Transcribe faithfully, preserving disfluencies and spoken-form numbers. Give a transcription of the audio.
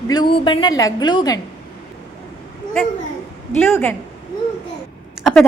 Blue ബണ്ണല്ല, glue gun, glue gun. അപ്പോൾ.